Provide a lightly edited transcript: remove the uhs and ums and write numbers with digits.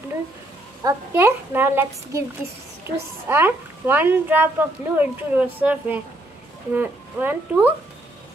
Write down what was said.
Blue. Okay, now let's give this to one drop of blue and two drops of red. 1, 2.